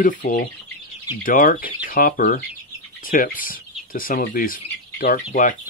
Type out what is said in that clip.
Beautiful dark copper tips to some of these dark black.